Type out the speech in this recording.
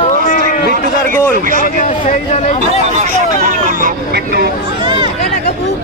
বিট্টুদার গোল।